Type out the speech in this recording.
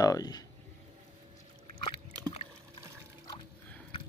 لو جی۔